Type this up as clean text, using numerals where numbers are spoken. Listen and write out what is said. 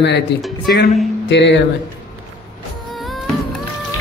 में रहती। किसके घर में? तेरे घर में।